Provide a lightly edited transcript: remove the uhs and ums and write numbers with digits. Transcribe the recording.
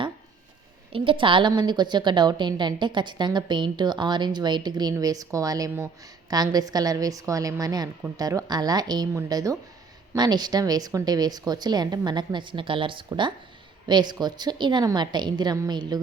ఇంకా చాలామందికి వచ్చే ఒక డౌట్ ఏంటంటే ఖచ్చితంగా paint orange, white, green వేసుకోవాలేమో, Congress colour వేసుకోవాలేమో అని అనుకుంటారు. అలా ఏముండదు, మన ఇష్టం, వేసుకుంటే వేసుకోవచ్చు, లేదంటే మనకు నచ్చిన కలర్స్ కూడా వేసుకోవచ్చు. ఇదనమాట ఇందిరమ్మ ఇల్లు.